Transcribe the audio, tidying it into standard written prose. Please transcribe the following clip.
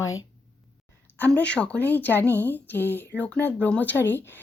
হয়। আমরা সকলেই জানি যে লোকনাথ ব্রহ্মচারী।